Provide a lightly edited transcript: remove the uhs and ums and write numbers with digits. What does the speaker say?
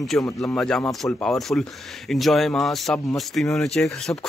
मतलब मजा मा, full powerful enjoy मा, सब मस्ती में होने चाहिए, सब।